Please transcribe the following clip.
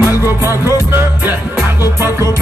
I'll go pack up, yeah, I'll go pack up.